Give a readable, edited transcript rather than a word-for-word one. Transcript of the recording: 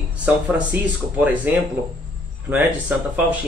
São Francisco, por exemplo, não é? De Santa Faustina.